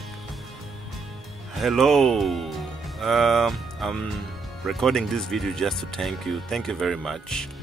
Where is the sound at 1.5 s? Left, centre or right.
Centre.